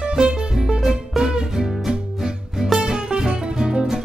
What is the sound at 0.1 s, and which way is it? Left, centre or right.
Music, centre.